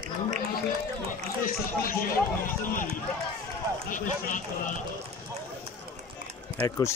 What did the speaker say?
Da un lato e Alessa Pagero della San Marino da quest'altro lato. Eccoci.